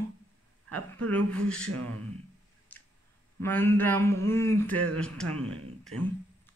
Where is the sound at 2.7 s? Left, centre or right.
Centre.